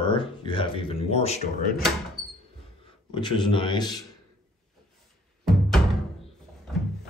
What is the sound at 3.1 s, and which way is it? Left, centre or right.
Speech, centre.